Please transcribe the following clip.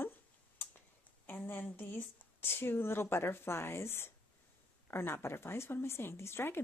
And then these two little butterflies, or not butterflies, what am I saying? These dragon.